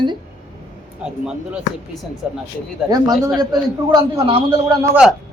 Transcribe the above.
అది మందులో చెప్పేసాను సార్, నాకు తెలియదు. ఏం మందులు చెప్పేది? ఇప్పుడు కూడా అంతే, నా ముందర కూడా అన్నావుగా.